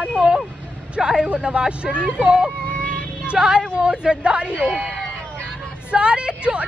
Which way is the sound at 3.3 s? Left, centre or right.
Right.